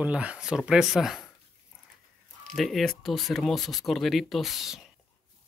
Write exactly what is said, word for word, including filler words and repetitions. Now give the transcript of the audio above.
Con la sorpresa de estos hermosos corderitos.